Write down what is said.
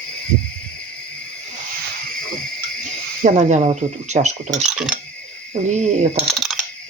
Я наляла тут у чашку трошки олії і отак.